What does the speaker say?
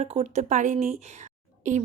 করতে পারিনি। এই।